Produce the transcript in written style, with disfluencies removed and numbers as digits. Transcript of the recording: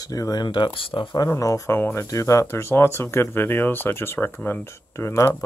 To do the in-depth stuff. I don't know if I want to do that. There's lots of good videos. I just recommend doing that.